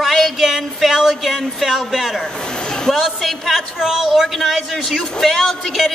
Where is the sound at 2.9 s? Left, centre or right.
Centre.